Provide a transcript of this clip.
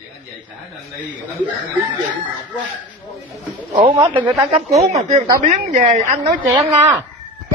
Ủa má thì người ta cấp cứu mà kêu người ta biến về, anh nói chuyện à.